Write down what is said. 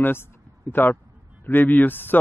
Honest guitar reviews.